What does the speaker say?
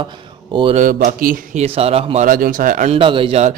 और बाकी ये सारा हमारा जो सा है अंडा का जार।